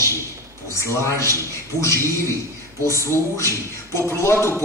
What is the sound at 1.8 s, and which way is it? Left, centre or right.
A man's voice, left.